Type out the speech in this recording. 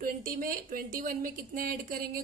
20 में 21 में कितने ऐड करेंगे?